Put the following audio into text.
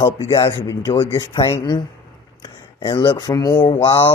Hope you guys have enjoyed this painting, and look for more wild.